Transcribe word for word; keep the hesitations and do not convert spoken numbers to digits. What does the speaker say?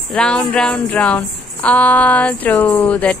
Round, round, round, all through the